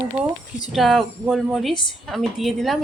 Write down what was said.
কিছুটা গোলমরিচ আমি দিয়ে দিলাম।